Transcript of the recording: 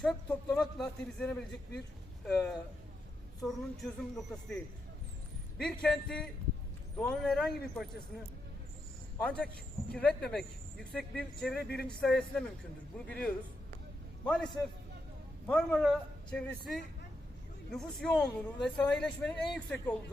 Çöp toplamakla temizlenebilecek bir sorunun çözüm noktası değildir. Bir kenti, doğanın herhangi bir parçasını ancak kirletmemek yüksek bir çevre bilinci sayesinde mümkündür. Bunu biliyoruz. Maalesef Marmara çevresi nüfus yoğunluğunun ve sanayileşmenin en yüksek olduğu